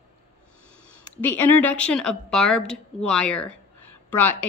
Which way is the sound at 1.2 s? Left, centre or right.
Centre.